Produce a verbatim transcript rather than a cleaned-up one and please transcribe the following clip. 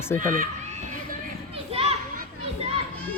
এখানে।